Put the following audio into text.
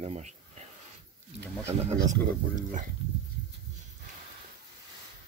Домашняя. Домашняя мышь тогда будет.